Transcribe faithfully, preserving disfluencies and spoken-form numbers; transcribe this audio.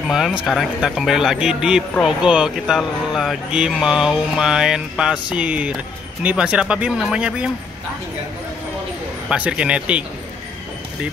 Teman, sekarang kita kembali lagi di Progo. Kita lagi mau main pasir. Ini pasir apa, Bim? Namanya, Bim? Pasir kinetik. Jadi